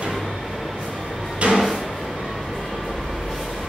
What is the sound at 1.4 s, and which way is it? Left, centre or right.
Drawer open or close, right.